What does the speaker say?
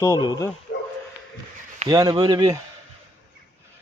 Oluyordu. Yani böyle bir.